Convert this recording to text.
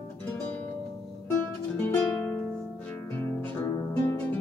(no speech)